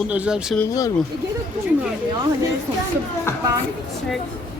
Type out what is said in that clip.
Bunun özel bir sebebi var mı? Gerek duymuyorum ya. Hani sonuçta ben şey.